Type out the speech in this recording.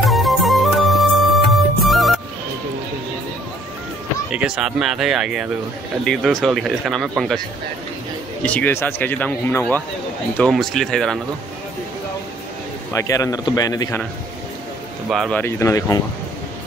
एक साथ में आया था, ये आ गया तो दिखा, इसका नाम है पंकज। इसी के साथ कैंची धाम घूमना हुआ तो मुश्किल ही था इधर आना तो। बाकी यार अंदर तो बैन है दिखाना, तो बाहर बाहर ही जितना दिखाऊंगा।